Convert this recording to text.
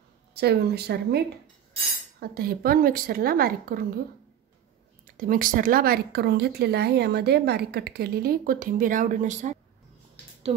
चवीनुसार मीठ. आता हे पण मिक्सरला बारीक करून घेऊ. ते मिक्सरला बारीक करून घेतलेलं आहे. यामध्ये बारीक कट केलेली कोथिंबीर आवडीनुसार.